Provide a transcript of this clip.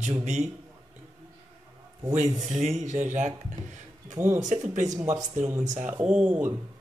Djouby, Wesley Jean-Jacques. Bon, se tout plezi pou m ap site non moun sa. Oh!